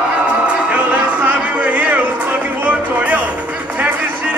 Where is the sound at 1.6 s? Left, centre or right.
Centre.